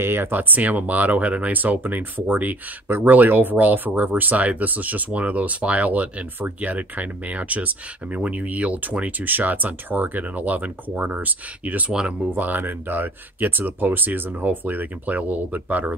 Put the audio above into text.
I thought Sam Amato had a nice opening 40, but really overall for Riverside, this is just one of those file it and forget it kind of matches. I mean, when you yield 22 shots on target and 11 corners, you just want to move on and get to the postseason. Hopefully they can play a little bit better.